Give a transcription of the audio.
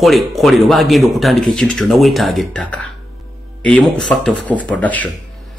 Okukola ekkolero, bagenda okutandika ekintu kyonna, weetaaga ettaka, emu ku factor of production.